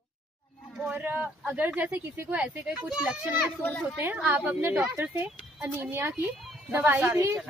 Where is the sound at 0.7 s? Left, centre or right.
Centre.